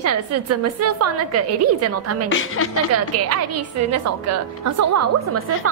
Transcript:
的是，怎么是放那个エリーゼのために那个给爱丽丝那首歌？然后说哇，为什么是放？